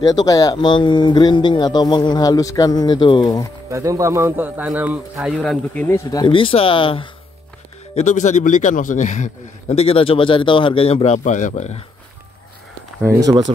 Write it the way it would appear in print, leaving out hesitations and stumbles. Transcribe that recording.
Dia tuh kayak menggrinding atau menghaluskan itu. Berarti umpama untuk tanam sayuran begini sudah bisa. Itu bisa dibelikan maksudnya. Nanti kita coba cari tahu harganya berapa ya Pak ya. Nah ini sobat.